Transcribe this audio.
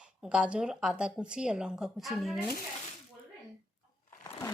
গাজর, আদা কুচি আর লঙ্কা কুচি নিয়ে নিলাম।